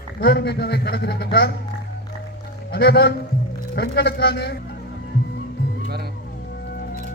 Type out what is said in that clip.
100 மீட்டரை கடந்திருக்கின்றார். அதேபோல் பெண்களுக்கான பாருங்க.